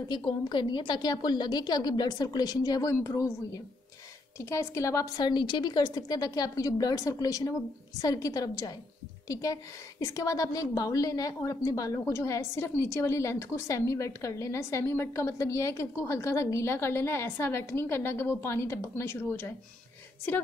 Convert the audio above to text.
करके कॉम्ब करनी है ताकि आपको लगे कि आपकी ब्लड सर्कुलेशन जो है वो इम्प्रूव हुई है, ठीक है। इसके अलावा आप सर नीचे भी कर सकते हैं ताकि आपकी जो ब्लड सर्कुलेशन है वो सर की तरफ जाए, ठीक है। इसके बाद आपने एक बाउल लेना है और अपने बालों को जो है सिर्फ नीचे वाली लेंथ को सेमी वेट कर लेना है। सेमी वेट का मतलब यह है कि इसको हल्का सा गीला कर लेना है, ऐसा वेट नहीं करना कि वो पानी टपकना शुरू हो जाए। सिर्फ।